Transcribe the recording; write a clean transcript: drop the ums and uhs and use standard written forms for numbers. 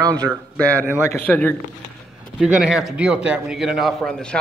Grounds are bad, and like I said, you're going to have to deal with that when you get an offer on this house.